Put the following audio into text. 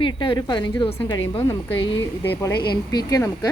ഇട്ട് ഒരു 15 ദിവസം കഴിയുമ്പോൾ നമുക്ക് ഈ ഇതേപോലെ NPK നമുക്ക്.